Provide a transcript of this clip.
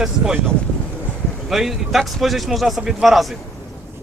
Spojrzał. No i tak spojrzeć można sobie dwa razy.